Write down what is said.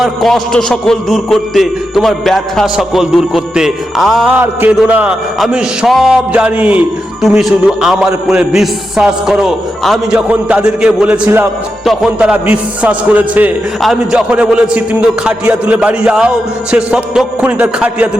কষ্ট সকল দূর করতে, তোমার ব্যথা সকল দূর করতে। আর কেঁদো না, আমি সব জানি, তুমি শুধু আমার উপরে বিশ্বাস করো। আমি যখন তাদেরকে বলেছিলাম তখন তারা বিশ্বাস করেছে। আমি যখন বলেছি তুমি তো খাটিয়া তুলে বাড়ি যাও, সে সব তক্ষুনি তার খাটিয়া তুলে।